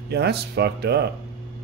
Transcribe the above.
Yeah, that's fucked up.